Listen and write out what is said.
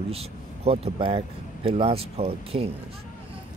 Quarterback Philosopher Kings.